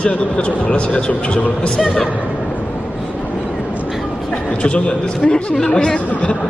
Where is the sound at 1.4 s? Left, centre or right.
Left.